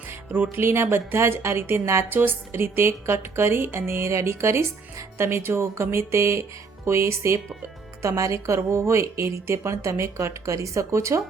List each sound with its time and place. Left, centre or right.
0.1 s speech: right